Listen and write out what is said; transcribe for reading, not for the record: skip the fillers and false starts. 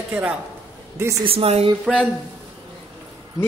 Check it out. This is my friend.